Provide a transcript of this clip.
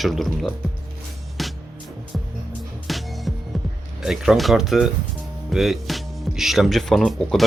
Durumda. Ekran kartı ve işlemci fanı o kadar.